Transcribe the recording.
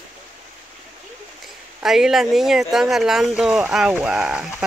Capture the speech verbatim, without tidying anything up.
Ahí las niñas están jalando agua.